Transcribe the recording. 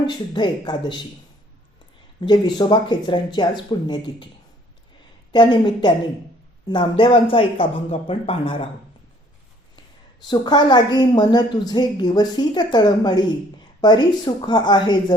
शुद्ध एकादशी म्हणजे विसोबा खेचरांची आज पुण्यतिथी. त्यानिमित्ताने नामदेवांचा एक अभंग आपण पाहणार आहोत. सुखा लागी मन तुझे गिवसीत तळमळी, परी सुख आहे.